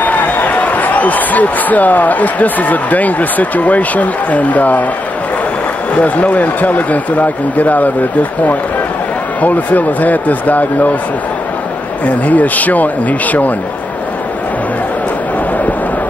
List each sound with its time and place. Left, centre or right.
0.0 s speech: left
5.9 s speech: left
12.3 s speech: left